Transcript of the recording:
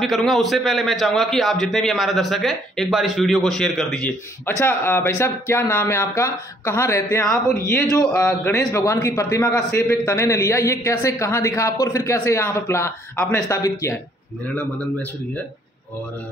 भी करूंगा। उससे पहले मैं चाहूंगा कि आप जितने भी हमारे दर्शक हैं एक बार इस वीडियो को शेयर कर दीजिए। अच्छा भाई साहब, क्या नाम है आपका, कहाँ रहते हैं आप, और ये जो गणेश भगवान की प्रतिमा का शेप एक तने ने लिया, ये कैसे कहाँ दिखा आपको और फिर कैसे यहाँ पर आपने स्थापित किया है? मेरा नाम आनंद मैसूरी है और।